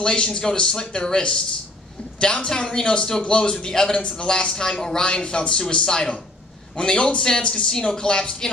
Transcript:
Go to slit their wrists. Downtown Reno still glows with the evidence of the last time Orion felt suicidal. When the old Sands Casino collapsed in